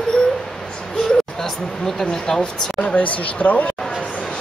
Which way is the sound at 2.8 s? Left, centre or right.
Left.